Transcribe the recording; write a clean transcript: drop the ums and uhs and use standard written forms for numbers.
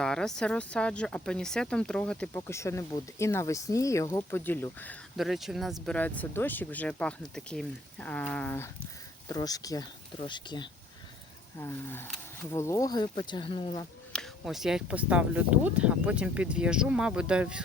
Зараз розсаджу, а панісетом трогати поки що не буду. І навесні його поділю. До речі, в нас збирається дощик, вже пахне такий трошки вологою потягнула. Ось я їх поставлю тут, а потім підв'яжу, мабуть,